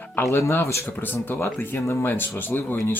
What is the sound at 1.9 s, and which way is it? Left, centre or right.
Speech, left.